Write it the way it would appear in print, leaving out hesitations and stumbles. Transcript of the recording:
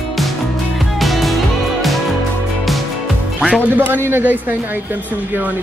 So, di ba kanina guys, 9 items yung ginawa ni